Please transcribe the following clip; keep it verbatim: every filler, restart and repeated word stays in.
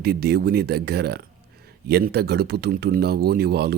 దేవుని దగ్గర ఎంత గడుపుతుంటున్నావో నీవు ఆలో.